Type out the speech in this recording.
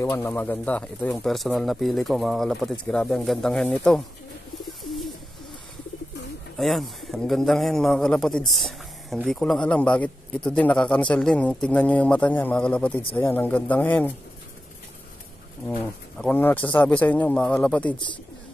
Na maganda. Ito yung personal na pili ko, mga kalapatids. Grabe, ang gandang hen nito. Ayan, ang gandang hen, mga kalapatids. Hindi ko lang alam bakit ito din nakakancel din. Tignan nyo yung mata niya, mga kalapatids. Ayan, ang gandang hen. Ako na nagsasabi sa inyo, mga kalapatids.